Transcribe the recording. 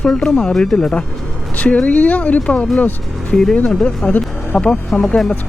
Filter മാറിയിട്ടില്ല കേട്ടോ, ചെറിയ ഒരു power loss feel ചെയ്യുന്നുണ്ട് അത്. അപ്പോൾ നമുക്ക് എന്റെ.